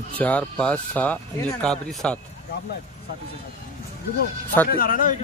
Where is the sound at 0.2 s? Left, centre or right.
Centre.